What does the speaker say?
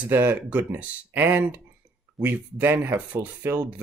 The goodness. And we then have fulfilled.